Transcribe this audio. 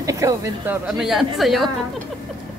Ikaw, Mentor, ano yan sa'yo?